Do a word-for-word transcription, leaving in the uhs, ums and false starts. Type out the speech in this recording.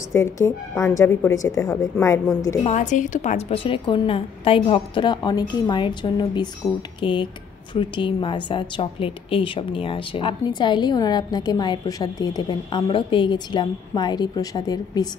দেরকে পাঞ্জাবি পরে যেতে হবে মায়ের মন্দিরে। মা যেহেতু পাঁচ বছরের কন্যা, তাই ভক্তরা অনেকেই মায়ের জন্য biscuit, cake, Frooti, Maaza, chocolate এইসব নিয়ে আসেন। আপনি চাইলেই ওনারা আপনাকে মায়ের প্রসাদ দিয়ে দেবেন। আমরাও পেয়ে গেছিলাম মায়েরই প্রসাদের বিস্কুট।